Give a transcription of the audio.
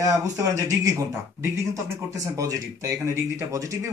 বুঝতে পারেন যে ডিগ্রি কোনটা। ডিগ্রি কিন্তু আপনি করতেছেন পজিটিভ, তাই এখানে ডিগ্রিটা পজিটিভই।